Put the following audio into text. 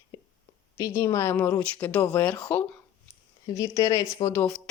Підіймаємо ручки доверху. Вітерець подув.